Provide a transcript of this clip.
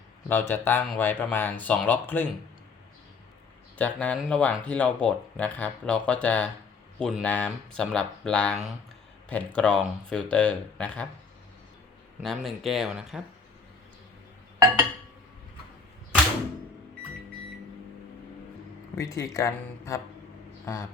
เราจะตั้งไว้ประมาณ 2 รอบครึ่ง จากนั้นระหว่างที่เราบดนะครับ เราก็จะอุ่นน้ำสำหรับล้างแผ่นกรองฟิลเตอร์นะครับ น้ำ1แก้วนะครับ วิธีการพับ